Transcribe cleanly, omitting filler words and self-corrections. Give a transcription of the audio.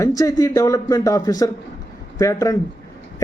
Panchayat development officer patron.